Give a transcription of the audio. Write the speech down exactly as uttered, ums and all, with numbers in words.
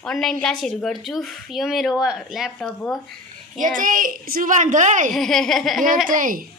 Online क्लासहरू गर्छु। यो मेरो ल्यापटप हो। यो चाहिँ सुबान्त है, यो चाहिँ।